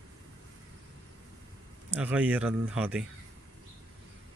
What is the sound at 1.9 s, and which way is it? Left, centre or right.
Speech, centre.